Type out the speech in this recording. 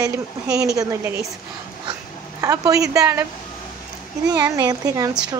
എനിക്കൊന്നുമില്ല ഗൈസ്. അപ്പോൾ ഇതാണ്, ഇത് ഞാൻ നേരത്തെ കാണിച്ചിട്ടുള്ള.